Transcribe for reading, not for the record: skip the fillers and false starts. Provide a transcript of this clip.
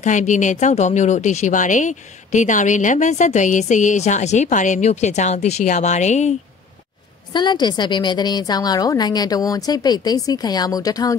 ခိုင်ပြည်နယ်ကျောက်တော်မြို့တို့တည်ရှိပါတယ်။ဒေသတွင်လမ်းပန်းဆက်သွယ်ရေးစစ်ရေးအရအရေးပါတဲ့မြို့ဖြစ်ကြောင်းသိရှိရပါတယ်။ဆက်လက်တင်ဆက်ပေးမယ့်သတင်းအကြောင်းကတော့နိုင်ငံတော်ဝန်ချိတ်ပိတ်သိမ်းဆည်းခံရမှု1000